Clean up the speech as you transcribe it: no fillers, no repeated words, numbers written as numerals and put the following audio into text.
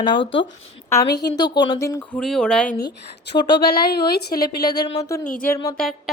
জানাও তো। আমি কিন্তু কোনোদিন ঘুড়ি ওড়াইনি। ছোটোবেলায় ওই ছেলেপিলেদের মতো নিজের মতো একটা।